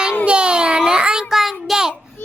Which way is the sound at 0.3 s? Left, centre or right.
Right.